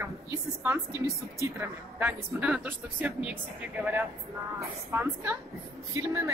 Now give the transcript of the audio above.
И с испанскими субтитрами. Да, несмотря на то, что все в Мексике говорят на испанском, фильмы на